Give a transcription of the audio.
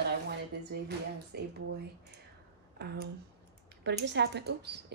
I wanted this baby as a boy. But it just happened, oops.